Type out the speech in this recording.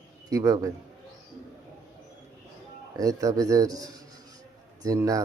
কিভাবে? এই তাবিজের জিন্নাত।